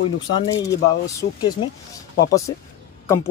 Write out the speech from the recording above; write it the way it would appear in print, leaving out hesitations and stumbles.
कोई नुकसान नहीं, ये सूख के इसमें वापस से कंपोस्ट।